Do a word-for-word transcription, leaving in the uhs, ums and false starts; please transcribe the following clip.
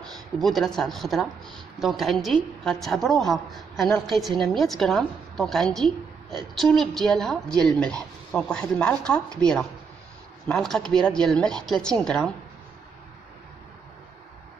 البودره تاع الخضرة. Donc عندي غتعبروها، أنا لقيت هنا مية غرام، donc عندي الثلث ديالها ديال الملح، donc واحد المعلقة كبيرة، معلقه كبيرة ديال الملح ثلاثين غرام.